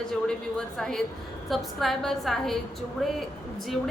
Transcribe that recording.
जेवढे व्ह्युअर्स आहेत, सबस्क्रायबर्स आहेत, जेवढे जेवढे.